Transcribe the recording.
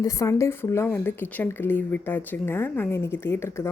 இந்த சண்டே ஃபுல்லாக வந்து கிச்சனுக்கு லீவ் விட்டாச்சுங்க. நாங்கள் இன்றைக்கி தேட்டருக்கு தான்.